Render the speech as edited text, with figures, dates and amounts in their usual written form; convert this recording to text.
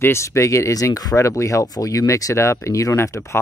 This spigot is incredibly helpful. You mix it up and you don't have to